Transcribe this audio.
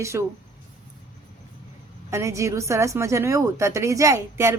અને જીરું સરસ મજાનું એવું તતડી જાય ત્યાર.